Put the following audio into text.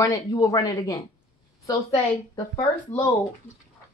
You will run it again. So say the first load.